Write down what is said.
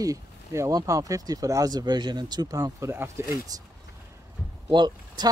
Yeah, £1.50 for the Asda version and £2 for the After Eight. Well,